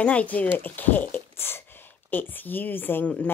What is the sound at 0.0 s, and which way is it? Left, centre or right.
Speech, centre.